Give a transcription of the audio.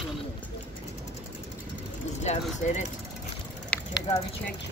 İzle abi, seyret. Çek abi çek.